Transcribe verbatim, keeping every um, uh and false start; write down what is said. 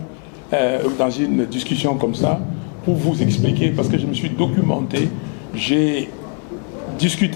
euh, dans une discussion comme ça pour vous expliquer, parce que je me suis documenté, j'ai discuté.